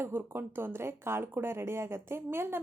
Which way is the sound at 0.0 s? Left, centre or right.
Right.